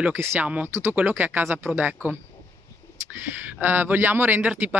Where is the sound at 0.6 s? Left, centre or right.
Right.